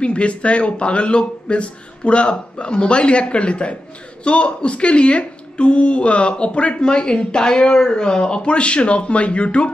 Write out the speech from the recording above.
भेजता है, वो पागल लोग मीन्स पूरा मोबाइल हैक कर लेता है। तो उसके लिए to operate my entire operation of my YouTube.